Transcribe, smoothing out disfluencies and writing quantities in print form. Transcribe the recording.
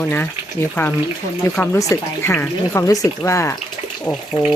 นะ มีความรู้สึกค่ะมีความรู้สึกว่า โอ้โห